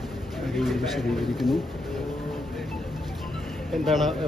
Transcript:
കാര്യങ്ങൾ വിശദീകരിക്കുന്നു. എന്താണ്?